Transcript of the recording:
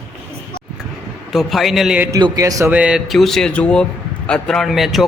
તો ફાઇનલી એટલું કેસ હવે થયું છે. જુઓ, આ ત્રણ મેં.